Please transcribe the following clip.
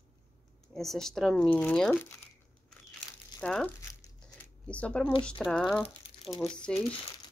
Essas traminhas, tá? E só pra mostrar pra vocês.